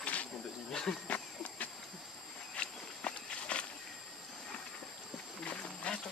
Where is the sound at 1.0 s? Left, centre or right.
Left.